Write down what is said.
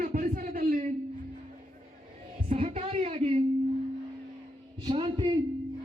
ಪರಿಸರದಲ್ಲಿ ಸಹಕಾರಿಯಾಗಿ ಶಾಂತಿ.